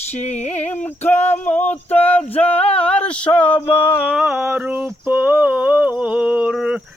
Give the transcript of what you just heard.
অসীম ক্ষমতা যার সবার উপর।